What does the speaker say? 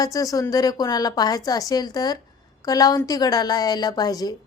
सौंदर्य कोणाला पाहायचं असेल तर कलावंती गडाला यायला पाहिजे.